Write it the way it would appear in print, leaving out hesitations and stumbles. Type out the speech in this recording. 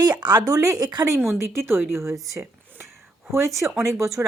এই আদলে এখানে এই মন্দিরটি তৈরি হয়েছে অনেক বছর।